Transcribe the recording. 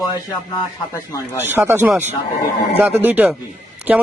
বয়সে আপনার 27 মাস ভাই। 27 মাস। দাঁতে দুইটা। দাঁতে দুইটা। জি। কেমন?